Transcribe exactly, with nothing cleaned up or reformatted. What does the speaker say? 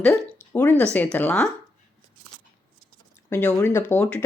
வந்து உளுந்தை சேர்த்துடலாம். கொஞ்சம் உளுந்தை போட்டுட்டு.